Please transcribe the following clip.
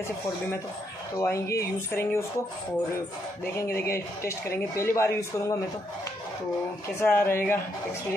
4B में तो आएंगे, यूज़ करेंगे उसको और देखेंगे, देखिए टेस्ट करेंगे। पहली बार यूज़ करूँगा मैं तो कैसा रहेगा एक्सपीरियंस।